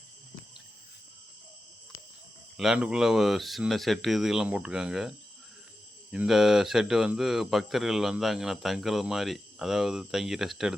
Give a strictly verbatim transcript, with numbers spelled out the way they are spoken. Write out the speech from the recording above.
லேண்டுக்குள்ளே ஒரு சின்ன செட்டு இதுக்கெல்லாம் போட்டிருக்காங்க. இந்த செட்டு வந்து பக்தர்கள் வந்தாங்கன்னா தங்குறது மாதிரி, அதாவது தங்கி ரெஸ்ட் எடுத்து.